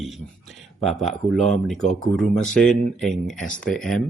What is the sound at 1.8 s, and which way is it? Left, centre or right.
Speech, left.